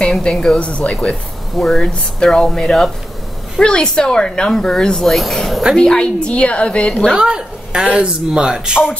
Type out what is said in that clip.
Same thing goes as like with words, they're all made up. Really, so are numbers, like, the idea of it. Like, not as much. Oh,